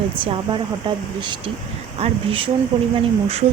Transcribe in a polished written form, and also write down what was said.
হয়েছে, আবার হঠাৎ বৃষ্টি আর ভীষণ পরিমাণে।